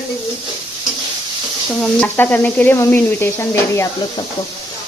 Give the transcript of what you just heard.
तो मम्मी नाश्ता करने के लिए मम्मी इनविटेशन दे रही है आप लोग सबको।